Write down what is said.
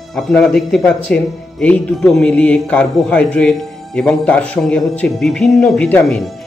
আপনারা দেখতে পাচ্ছেন এই দুটো মিলিয়ে কার্বোহাইড্রেট এবং তার সঙ্গে হচ্ছে বিভিন্ন ভিটামিন।